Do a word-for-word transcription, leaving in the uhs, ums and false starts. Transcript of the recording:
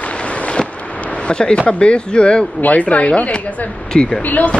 अच्छा, इसका बेस जो है वाइट रहेगा। रहेगा सर। ठीक है। पिलो।